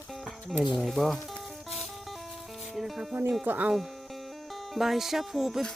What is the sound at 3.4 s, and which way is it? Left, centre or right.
Speech, right.